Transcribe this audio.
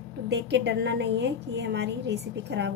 तो देख के डरना नहीं है कि ये हमारी रेसिपी ख़राब।